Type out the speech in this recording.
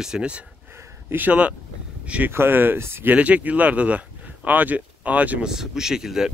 İnşallah gelecek yıllarda da ağacımız bu şekilde.